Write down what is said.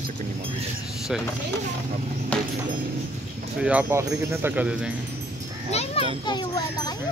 से कोई नहीं मांगी। सही। तो ये आप आखिरी कितने तक का दे देंगे?